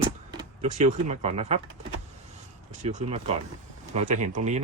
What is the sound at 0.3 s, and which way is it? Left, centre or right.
Speech, centre.